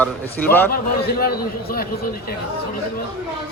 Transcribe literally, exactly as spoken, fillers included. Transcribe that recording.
আর silver? বড় silver দুইশো একশো চল্লিশ টাকা, ছোট সিলভার।